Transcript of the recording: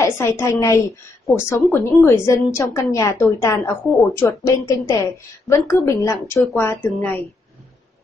Tại Sài Thành này, cuộc sống của những người dân trong căn nhà tồi tàn ở khu ổ chuột bên kênh Tẻ vẫn cứ bình lặng trôi qua từng ngày.